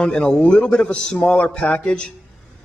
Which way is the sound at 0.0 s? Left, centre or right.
Centre.